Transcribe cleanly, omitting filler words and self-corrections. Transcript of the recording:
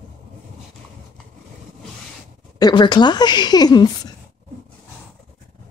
It reclines.